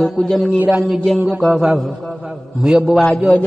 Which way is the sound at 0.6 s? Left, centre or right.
Centre.